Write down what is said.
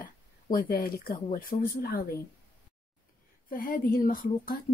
وذلك هو الفوز العظيم. فهذه المخلوقات.